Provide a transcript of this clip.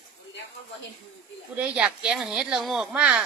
ผู้ใดอยากแกงเห็ดละโงกมา